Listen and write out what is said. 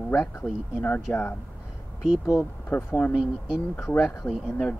Correctly in our job. People performing incorrectly in their